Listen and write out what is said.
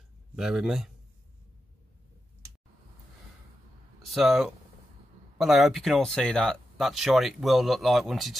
Bear with me. So, well, I hope you can all see that. That's what it will look like once it's